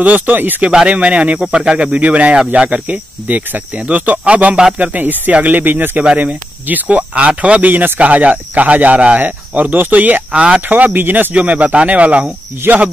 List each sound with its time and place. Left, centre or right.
0.0 s speech: right
0.8 s speech: right
2.3 s speech: centre
2.7 s speech: right
10.7 s speech: right
11.3 s speech: right
12.7 s speech: right